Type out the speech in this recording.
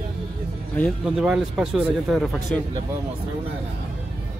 Ahí donde va el espacio de la llanta de refacción. Sí, le puedo mostrar una.